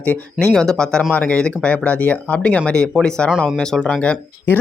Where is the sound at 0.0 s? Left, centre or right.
Left.